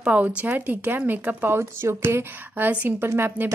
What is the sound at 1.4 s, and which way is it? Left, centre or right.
Speech, right.